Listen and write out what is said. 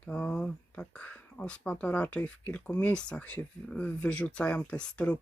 To tak ospa to raczej w kilku miejscach się wyrzucają te strupki.